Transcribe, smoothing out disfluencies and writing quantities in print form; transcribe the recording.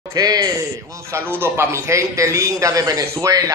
¿Qué? Un saludo para mi gente linda de Venezuela.